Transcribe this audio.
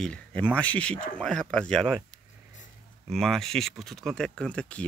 É maxixe demais, rapaziada, olha. Maxixe por tudo quanto é canto aqui,